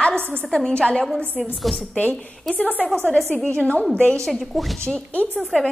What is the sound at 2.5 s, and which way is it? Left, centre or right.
Speech, left.